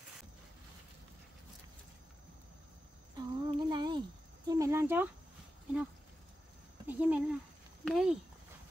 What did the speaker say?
Đó, bên này, chị mẹ làm cho. Bên nào? Để cho mẹ làm. Đây.